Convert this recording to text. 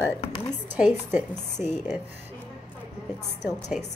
But let's taste it and see if it still tastes.